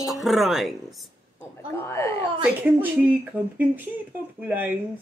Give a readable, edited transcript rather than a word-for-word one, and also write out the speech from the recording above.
Cringe. Oh my god. Say kimchi, kimchi, lines.